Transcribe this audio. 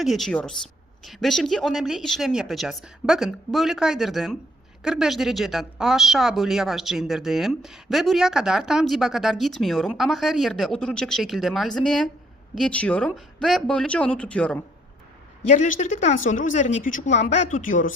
Geçiyoruz. Ve şimdi önemli işlem yapacağız. Bakın, böyle kaydırdım. 45 dereceden aşağı böyle yavaşça indirdim. Ve buraya kadar, tam dibe kadar gitmiyorum ama her yerde oturacak şekilde malzemeye geçiyorum ve böylece onu tutuyorum. Yerleştirdikten sonra üzerine küçük lambaya tutuyoruz.